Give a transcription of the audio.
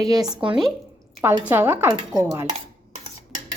వేసుకొని పల్చగా కలుపుకోవాలి.